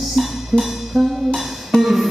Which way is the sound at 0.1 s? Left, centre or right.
Centre.